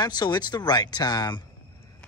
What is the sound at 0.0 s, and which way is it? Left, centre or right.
Speech, centre.